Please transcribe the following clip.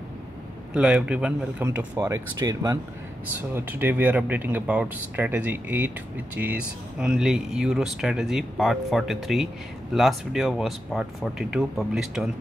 Hello everyone, welcome to Forex Trade One. So today we are updating about strategy 8, which is only Euro strategy part 43. Last video was part 42, published on